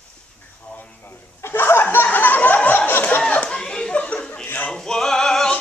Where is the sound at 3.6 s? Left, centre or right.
Centre.